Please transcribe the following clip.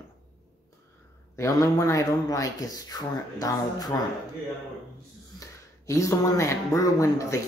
The only one I don't like is Trump, Donald Trump. He's the one that ruined the